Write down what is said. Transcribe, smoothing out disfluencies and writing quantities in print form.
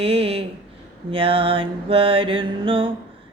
ഞാൻ വരുന്നു.